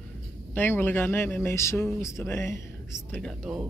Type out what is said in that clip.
They ain't really got nothing in their shoes today. They got those.